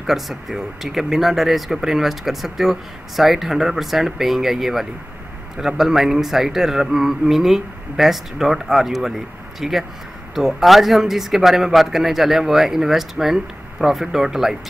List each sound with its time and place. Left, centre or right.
0.0 s speech: centre